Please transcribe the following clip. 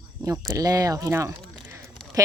ยกขึ้นแล้วพี่น้อง